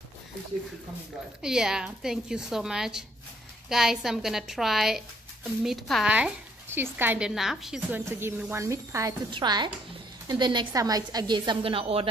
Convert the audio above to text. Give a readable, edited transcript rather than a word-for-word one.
Appreciate you coming by. Yeah, thank you so much. Guys, I'm gonna try a meat pie. She's kind enough. She's going to give me one meat pie to try. And then next time, I guess I'm gonna order.